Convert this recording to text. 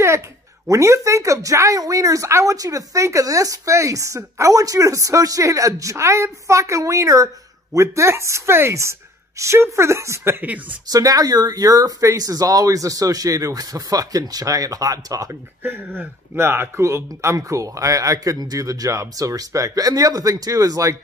When you think of giant wieners, I want you to think of this face. I want you to associate a giant fucking wiener with this face. Shoot for this face. So now your face is always associated with a fucking giant hot dog. Nah, cool. I'm cool. I couldn't do the job, so respect. And the other thing too is like,